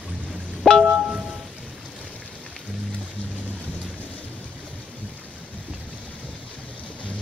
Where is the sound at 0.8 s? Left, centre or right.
Right.